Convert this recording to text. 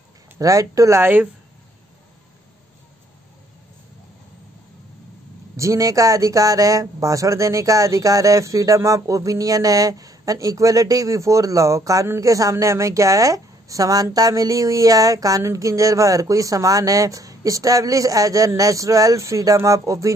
Right to life, जीने का अधिकार है, भाषण देने का अधिकार है, freedom of opinion है, and equality before law, कानून के सामने हमें क्या है, समानता मिली हुई है, कानून की नज़र में हर कोई समान है। Establish as a natural freedom of opinion.